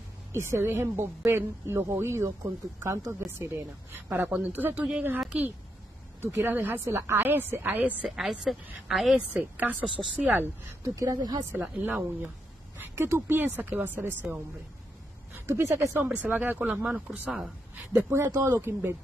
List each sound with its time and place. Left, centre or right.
0.3 s speech: right
4.3 s a woman's voice: right
6.2 s a woman's voice: right
8.0 s a woman's voice: centre
9.3 s a woman's voice: centre
11.0 s speech: right
11.5 s a woman's voice: right
15.4 s speech: right
16.1 s a woman's voice: centre
17.9 s speech: right